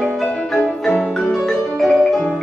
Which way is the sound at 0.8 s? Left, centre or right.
Left.